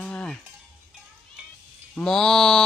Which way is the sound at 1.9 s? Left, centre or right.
Centre.